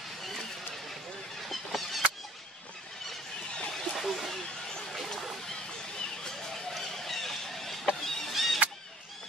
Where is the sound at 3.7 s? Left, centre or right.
Centre.